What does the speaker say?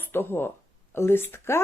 Листка.